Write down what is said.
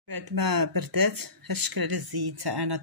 بعد ما بردات هالشكل على الزينتها أنا.